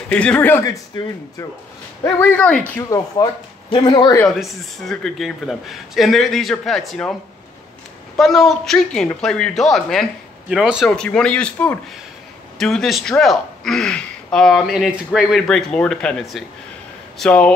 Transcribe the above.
He's a real good student, too. Hey, where you going, you cute little fuck? Him and Oreo, this is a good game for them. And these are pets, you know. Fun little treat game to play with your dog, man. You know, so if you want to use food, do this drill. And it's a great way to break lure dependency. So.